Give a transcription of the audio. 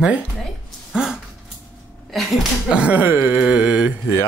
Nee? Nee? Ja.